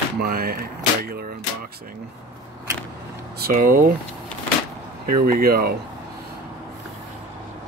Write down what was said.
My regular unboxing. So here we go.